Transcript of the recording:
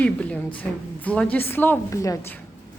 Блін, це Владислав, блядь.